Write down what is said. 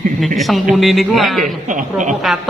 Niki Sengkuni niku provokator.